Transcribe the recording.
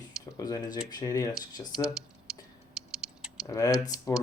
Çok özenilecek bir şey değil açıkçası. Evet, burada.